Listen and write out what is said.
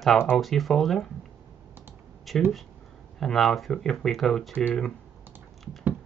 Our OC folder, choose, and now if we go to